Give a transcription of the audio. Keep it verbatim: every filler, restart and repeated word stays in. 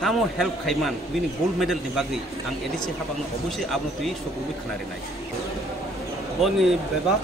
Tamo help khaiman bini gold medal ni bagui ang A D C hapangno অবশ্যই abono tui sukrubui khwnarinai. Boni bebak.